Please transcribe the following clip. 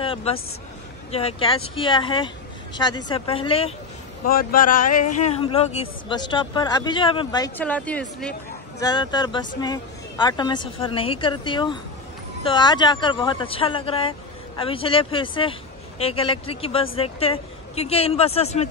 बस जो है कैच किया है। शादी से पहले बहुत बार आए हैं हम लोग इस बस स्टॉप पर। अभी जो है मैं बाइक चलाती हूँ इसलिए ज़्यादातर बस में, ऑटो में सफ़र नहीं करती हूँ। तो आज आकर बहुत अच्छा लग रहा है। अभी चलिए फिर से एक इलेक्ट्रिक की बस देखते हैं, क्योंकि इन बसेस में।